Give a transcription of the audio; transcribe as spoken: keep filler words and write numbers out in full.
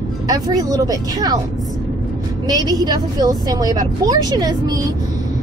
Every little bit counts. Maybe he doesn't feel the same way about abortion as me.